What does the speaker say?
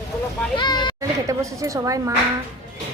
খেতে বসেছে সবাই, মা।